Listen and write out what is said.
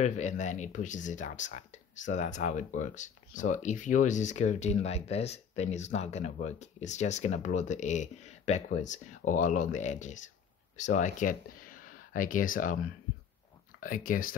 And then it pushes it outside. So that's how it works. So if yours is curved in like this, then it's not gonna work. It's just gonna blow the air backwards or along the edges. So I guess.